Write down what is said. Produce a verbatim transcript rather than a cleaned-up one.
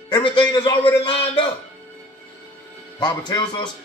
Everything is already lined up. Bible tells us.